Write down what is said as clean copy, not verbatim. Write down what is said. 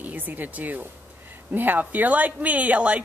Easy to do. Now, if you're like me, you like